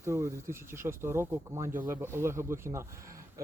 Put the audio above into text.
2006 року в команді Олега Блохіна.